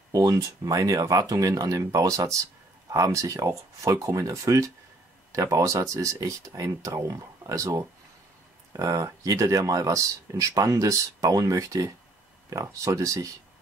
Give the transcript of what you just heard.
Und meine Erwartungen an den Bausatz haben sich auch vollkommen erfüllt. Der Bausatz ist echt ein Traum. Also jeder, der mal was Entspannendes bauen möchte, ja, sollte sich